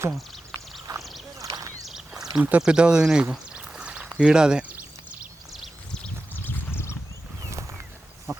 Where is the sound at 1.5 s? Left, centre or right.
Right.